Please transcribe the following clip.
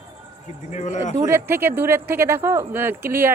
কি দিনের বেলায় আসে? দূরের থেকে দেখো ক্লিয়ার।